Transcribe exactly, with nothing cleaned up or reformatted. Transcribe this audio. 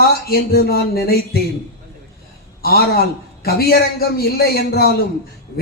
என்று நான் நினைத்தேன். ஆனால் கவியரங்கம் இல்லை என்றாலும்.